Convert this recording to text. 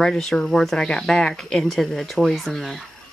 Register rewards that I got back into the toys in the